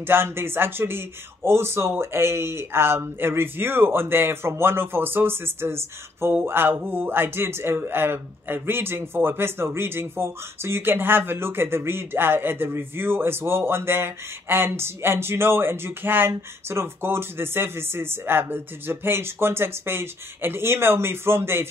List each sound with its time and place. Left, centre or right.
0.0 s a man's voice: right